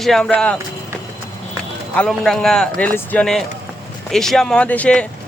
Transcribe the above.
আমরা আলমডাঙ্গা রেল স্টেশনে এশিয়া মহাদেশে।